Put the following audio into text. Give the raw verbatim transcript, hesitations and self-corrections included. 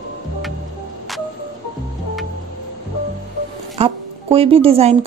आप कोई भी डिज़ाइन।